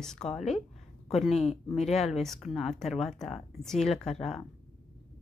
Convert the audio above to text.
వేసుకోవాలి. కొన్ని మిరియాలు వేసుకున్న తర్వాత జీలకర్ర.